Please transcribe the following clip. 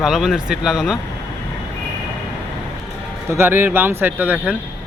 ভালো মানের সিট লাগানো। তো গাড়ির বাম সাইডটা দেখেন।